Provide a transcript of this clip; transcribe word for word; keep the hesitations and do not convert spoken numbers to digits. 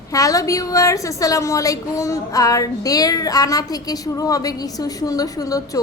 Hello viewers, আসসালামু আলাইকুম। আর দেড় আনা থেকে শুরু হবে কিছু সুন্দর সুন্দর।